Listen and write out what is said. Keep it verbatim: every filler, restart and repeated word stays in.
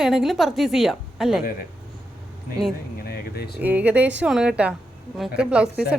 വേണമെങ്കിലും പർച്ചേസ് ചെയ്യാം, അല്ലേ? അതെ അതെ. പിന്നെ ഇത് ഇങ്ങനെ ഏകദേശം ഏകദേശമാണ് കേട്ടാ. നിങ്ങൾക്ക് ബ്ലൗസ് പീസ്.